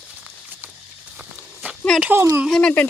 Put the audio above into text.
เนี่ยถมให้มันเป็น